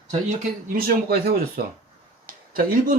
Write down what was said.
자, 이렇게 임시정부까지 세워졌어. 자, 일본.